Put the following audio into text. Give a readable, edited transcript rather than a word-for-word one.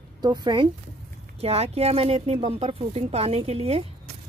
तो फ्रेंड, क्या किया मैंने इतनी बम्पर फ्रूटिंग पाने के लिए?